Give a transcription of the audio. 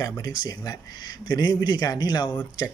การบันทึกเสียงแล้วทีนี้วิธีการที่เราจะ